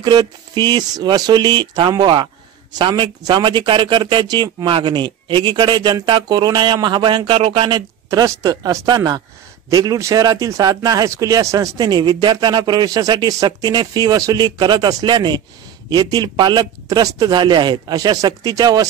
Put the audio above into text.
Fees वसुली थांबवा, सामाजिक कार्यकर्त्याची मागणी. एकीकडे जनता कोरोना या महाभयंकर रोगाने त्रस्त असताना देगलूर शहरातील साधना हायस्कूल या संस्थेने विद्यार्थ्यांना प्रवेशासाठी सक्तीने फी वसुली करत असल्याने येथील पालक त्रस्त झाले आहेत. अशा सक्तीच्या.